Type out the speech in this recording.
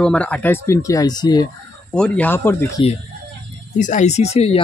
वो हमारा 28 पिन की आईसी है। और यहाँ पर देखिए इस आईसी से।